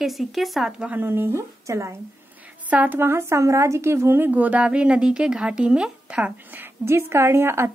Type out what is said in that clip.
के सिक्के सातवाहनों ने ही चलाए। सातवाहन साम्राज्य की भूमि गोदावरी नदी के घाटी में था, जिस कारण यह।